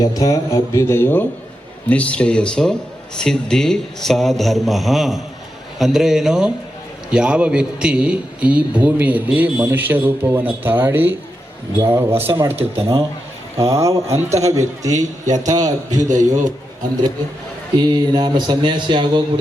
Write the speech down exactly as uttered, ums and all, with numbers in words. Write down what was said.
ಯಥಾ ಅಭ್ಯುದಯೋ ನಿಶ್ರೇಯಸೋ ಸಿದ್ಧಿ ಸಾ ಧರ್ಮ. ಅಂದರೆ ಏನು? ಯಾವ ವ್ಯಕ್ತಿ ಈ ಭೂಮಿಯಲ್ಲಿ ಮನುಷ್ಯ ರೂಪವನ್ನು ತಾಳಿ ವಾ- ವಾಸ ಮಾಡ್ತಿರ್ತಾನೋ ಆ ಅಂತಹ ವ್ಯಕ್ತಿ ಯಥಾ ಅಭ್ಯುದಯೋ ಅಂದರೆ ಈ ನಾನು ಸನ್ಯಾಸಿ ಆಗೋಗ್ಬಿಡ್ತೀನಿ.